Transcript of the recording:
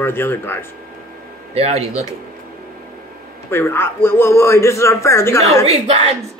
Where are the other guys? They're already looking. Wait, wait, wait, wait, this is unfair. They got No refunds!